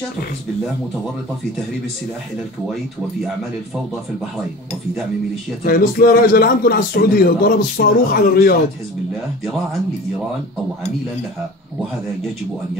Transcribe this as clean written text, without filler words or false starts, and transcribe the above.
حزب الله متورطة في تهريب السلاح إلى الكويت وفي أعمال الفوضى في البحرين وفي دعم ميليشيات. هاي نص ليرة اجى لعندكم على السعودية وضرب الصاروخ على الرياض. حزب الله ذراعا لإيران أو عميلا لها، وهذا يجب أن.